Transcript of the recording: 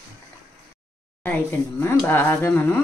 అయిపోయిందమ్మా. బాగా మనం.